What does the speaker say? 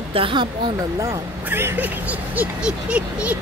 The hump on the lump.